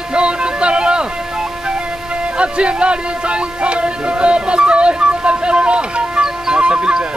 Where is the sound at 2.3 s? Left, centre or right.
Right.